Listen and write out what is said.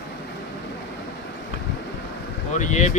और ये भी।